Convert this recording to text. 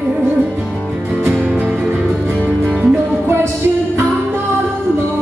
No question, I'm not alone.